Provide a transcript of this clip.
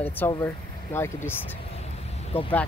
It's over. Now I can just go back.